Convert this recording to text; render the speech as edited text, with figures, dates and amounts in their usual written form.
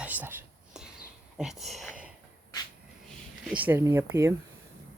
Arkadaşlar. Evet. İşlerimi yapayım.